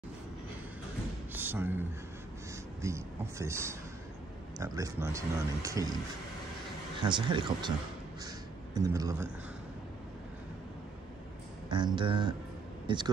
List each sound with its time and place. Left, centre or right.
1.3 s speech: centre
7.0 s speech: centre
8.7 s speech: centre
11.7 s speech: centre